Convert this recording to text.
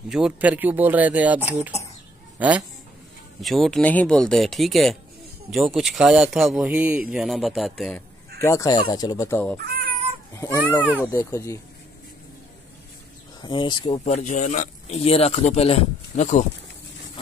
झूठ फिर क्यों बोल रहे थे आप? झूठ हैं? झूठ नहीं बोलते, ठीक है। जो कुछ खाया था वही जो है ना बताते हैं। क्या खाया था चलो बताओ आप। इन लोगों को देखो जी, इसके ऊपर जो है ना ये रख दो, पहले रखो।